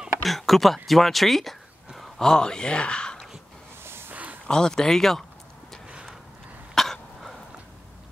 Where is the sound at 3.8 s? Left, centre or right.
Right.